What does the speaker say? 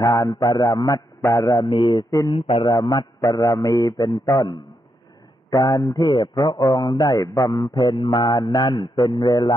ทานปรมัตถบารมีศีลปรมัตถบารมีเป็นต้น การที่พระองค์ได้บำเพ็ญมานั้นเป็นเวลา